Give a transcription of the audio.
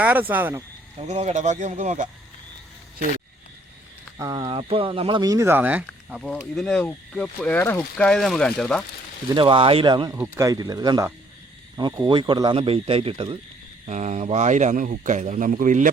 വേറെ സാധനം. നമുക്ക് നോക്കട്ടെ, ബാക്കി നമുക്ക് നോക്കാം. ശരി. അപ്പോൾ നമ്മളെ മീൻ ഇതാണേ. അപ്പോൾ ഇതിന്റെ ഹുക്ക് ഏറെ ഹുക്കായത് നമുക്ക് കാണിച്ചതാ. ഇതിന്റെ വായിലാണ് ഹുക്കായിട്ടുള്ളത് കണ്ടോ. നമ്മൾ കോഴിക്കോടിലാണ് ബെയ്റ്റായിട്ട് ഇട്ടത്. വായിലാണ് ഹുക്കായത്. അതുകൊണ്ട് നമുക്ക് വലിയ